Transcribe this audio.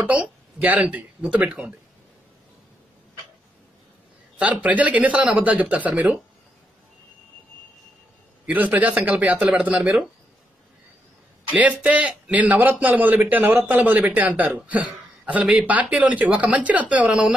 Guarantee, గుర్తుపెట్టుకోండి sir. ప్రజలకు ఎన్నిసార్లు అబద్ధాలు చెప్తారు సార్ మీరు? ఈరోజు ప్రజా సంకల్ప యాత్రలు పెడుతున్నారు మీరు. లేస్తే నేను నవరత్నాలు మొదలుపెట్టా, నవరత్నాలు మొదలుపెట్టా అంటారు. అసలు మీ పార్టీలో నుంచి ఒక మంచి రత్నం ఎవరైనా ఉన్నా?